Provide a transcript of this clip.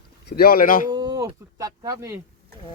สุดยอดเลยเนาะ โอ้สุดจัดครับนี่